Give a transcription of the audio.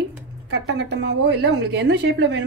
கட்டம் கட்டமாகவோ இல்லை உங்களுக்கு என்ன ஷேப்பில் வேணுமோ.